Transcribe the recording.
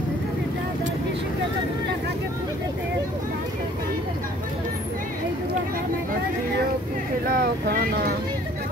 बेटा 10-20 रुपये का भुट्टा खा के फूक देते हैं, बात का काम करो। बच्चियों को खिलाओ खाना।